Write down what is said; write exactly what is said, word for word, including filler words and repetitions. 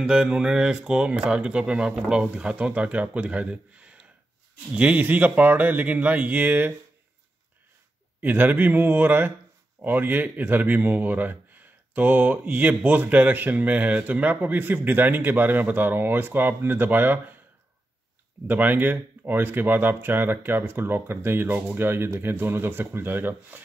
अंदर उन्होंने इसको मिसाल के तौर पे मैं आपको बड़ा दिखाता हूँ ताकि आपको दिखाई दे। ये इसी का पार्ट है, लेकिन ना ये इधर भी मूव हो रहा है और ये इधर भी मूव हो रहा है, तो ये बोथ डायरेक्शन में है। तो मैं आपको अभी सिर्फ डिज़ाइनिंग के बारे में बता रहा हूँ। और इसको आपने दबाया, दबाएंगे और इसके बाद आप चाहें रख के आप इसको लॉक कर दें। ये लॉक हो गया, ये देखें दोनों तरफ से खुल जाएगा।